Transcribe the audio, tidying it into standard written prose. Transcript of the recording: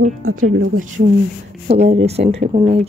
आपके लोग अच्छे होंगे। तो गाइस रिसेंटली मैंने।